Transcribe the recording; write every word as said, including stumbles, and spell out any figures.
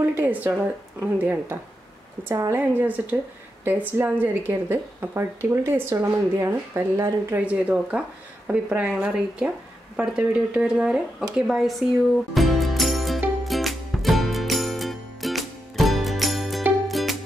ടേസ്റ്റുള്ള മന്തിയാണ് കേട്ടോ. ചാളയാണെന്ന് വിചാരിച്ചിട്ട് ടേസ്റ്റില്ലാന്ന് വിചാരിക്കരുത്. അപ്പോൾ അടിപൊളി ടേസ്റ്റുള്ള മന്തിയാണ്. അപ്പോൾ എല്ലാവരും ട്രൈ ചെയ്ത് നോക്കുക, അഭിപ്രായങ്ങൾ അറിയിക്കുക. അപ്പോൾ അടുത്ത വീഡിയോ ഇട്ട് വരുന്നവരെ okay, by, C U.